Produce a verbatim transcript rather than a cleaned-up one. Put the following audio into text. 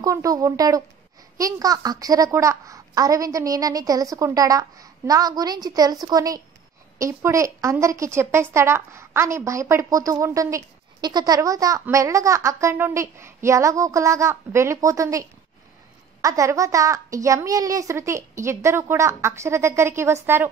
అనుకుంటూ ఉంటాడు. ఇంకా అక్షర కూడా అరవింద్ నేనని తెలుసుకుంటాడా, నా గురించి తెలుసుకొని ఇప్పుడే అందరికీ చెప్పేస్తాడా అని భయపడిపోతూ ఉంటుంది. ఇక తరువాత మెల్లగా అక్కడి నుండి ఎలాగో ఒకలాగా వెళ్ళిపోతుంది. ఆ తర్వాత ఎమ్మెల్యే శృతి ఇద్దరు కూడా అక్షర దగ్గరికి వస్తారు.